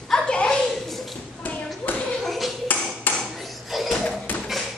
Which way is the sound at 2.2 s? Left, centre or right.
Centre.